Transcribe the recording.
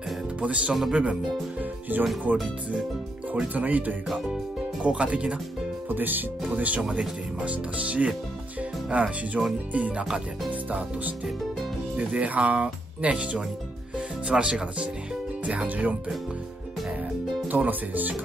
ポゼッションの部分も非常に効率のいいというか、効果的なポゼッションができていましたし、非常にいい中でスタートして、で、前半ね、非常に素晴らしい形でね、前半14分、遠野選手か